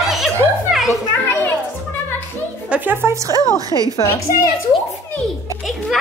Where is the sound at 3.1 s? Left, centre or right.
Right.